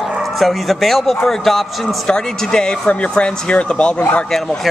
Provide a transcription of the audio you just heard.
So he's available for adoption starting today from your friends here at the Baldwin Park Animal Care.